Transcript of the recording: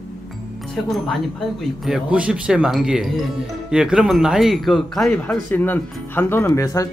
책으로 많이 팔고 있고요. 예, 90세 만기. 예, 예. 예, 그러면 나이 그 가입할 수 있는 한도는 몇 살?